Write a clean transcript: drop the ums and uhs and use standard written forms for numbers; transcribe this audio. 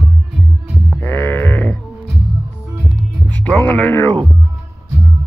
I'm stronger than you.